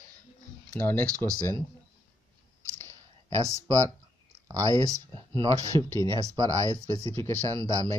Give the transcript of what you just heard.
Now next question, as per IS, not 15, as per IS specification the